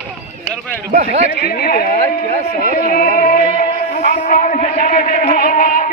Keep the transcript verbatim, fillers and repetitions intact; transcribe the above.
बहुत खूब यार, क्या शॉट मारा भाई।